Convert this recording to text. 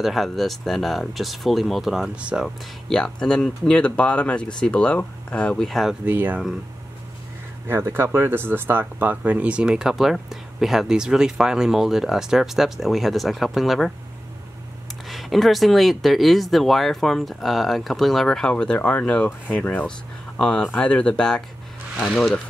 Have this than just fully molded on. So yeah, and then near the bottom, as you can see below, we have the coupler. This is a stock Bachmann EasyMate coupler. We have these really finely molded stirrup steps, and we have this uncoupling lever. Interestingly, there is the wire formed uncoupling lever. However, there are no handrails on either the back nor the